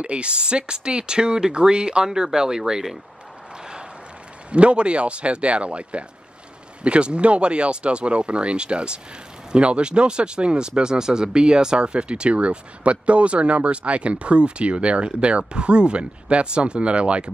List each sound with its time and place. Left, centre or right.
0.0 s speech: right
4.5 s speech: right